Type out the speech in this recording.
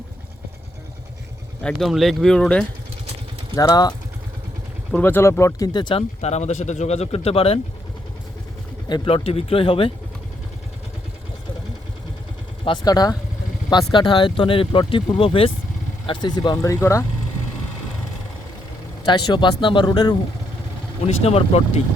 একদম lake view রোডে। যারা পূর্বাচলের প্লট কিনতে চান তারা আমাদের সাথে যোগাযোগ করতে পারেন। এই প্লটটি বিক্রয় হবে। 5 কাঠা, 5 কাঠা আয়তনের এই প্লটটি পূর্ব face, RCC boundary করা, 405 নম্বর রোডের 19 নম্বর প্লটটি।